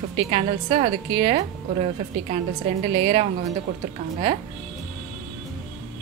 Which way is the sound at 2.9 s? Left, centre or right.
Centre.